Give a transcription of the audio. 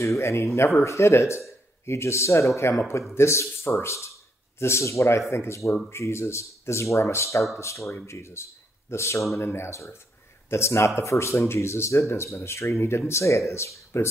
And he never hid it. He just said, okay, I'm going to put this first. This is what I think is where Jesus, this is where I'm going to start the story of Jesus, the sermon in Nazareth. That's not the first thing Jesus did in his ministry, and he didn't say it is, but it's